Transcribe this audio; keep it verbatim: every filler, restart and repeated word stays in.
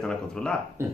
Controllare.